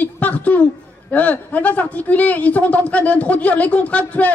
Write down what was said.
Partout. Elle va s'articuler, ils sont en train d'introduire les contractuels.